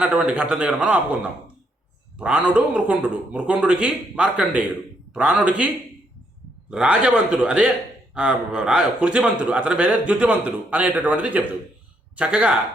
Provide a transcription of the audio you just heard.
అన్నటువంటి ఘట్టం దగ్గర మనం ఆపుకుందాం. ప్రాణుడు మృకుండు, మృకుండుడికి మార్కండేయుడు, ప్రాణుడికి రాజవంతుడు, అదే కృతిమంతుడు, అతని పేరే ద్యుతిమంతుడు అనేటటువంటిది చెప్తూ చక్కగా.